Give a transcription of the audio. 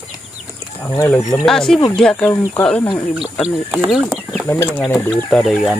Angay lagi lami. Ah, sibog diha ka mukaon ang ano irog. Lami nga ni duta day.